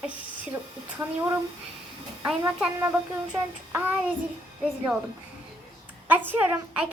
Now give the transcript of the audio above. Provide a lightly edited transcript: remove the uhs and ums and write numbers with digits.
Aşırı utanıyorum. Aynama kendime bakıyorum şu an. Aa, rezil. Rezil oldum. Açıyorum.